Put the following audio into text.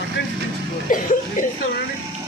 అక్కడి నుంచి దించుకో.